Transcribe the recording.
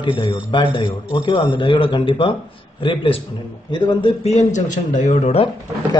Diode, bad diode. ஓகேவா? அந்த டயோடை கண்டிப்பாக ரீப்ளேஸ் பண்ணிடணும். இது வந்து பிஎன் ஜங்ஷன் டயோடோட.